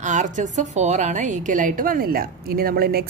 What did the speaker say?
RHS 4 ആണ്, equal ആയിട്ട് വന്നില്ല. ഇനി നമ്മൾ നെക്സ്റ്റ്